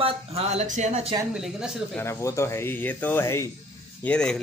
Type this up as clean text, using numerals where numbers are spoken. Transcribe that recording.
बात, हाँ अलग से है ना, चैन मिलेगी ना सिर्फ एक। अरे वो तो है ही, ये तो है ही, ये देख।